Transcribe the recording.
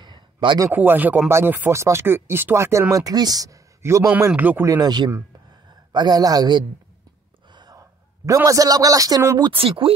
M pa gen kouraj ankò, m pa gen fòs paske istwa tèlman tris, yo ban mwen dlo koule nan je m. Bagay la rèd. Demwazèl la pral achte nan yon boutik wi.